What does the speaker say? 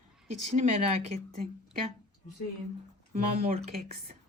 İçini merak ettin. Gel. Hüseyin. Marmorkeks.